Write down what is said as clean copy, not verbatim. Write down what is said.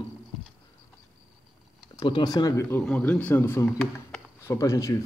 Pô, tem uma cena, uma grande cena do filme aqui, só pra gente.